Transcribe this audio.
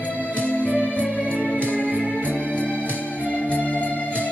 (no speech)